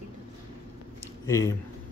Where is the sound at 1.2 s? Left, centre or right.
Centre.